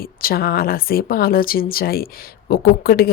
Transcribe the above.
చాలాసేపు ఆలోచించాయి. ఒక్కొక్కటిగా.